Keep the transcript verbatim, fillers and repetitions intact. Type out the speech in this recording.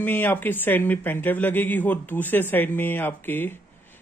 में आपके साइड में पेन ड्राइव लगेगी और दूसरे साइड में आपके।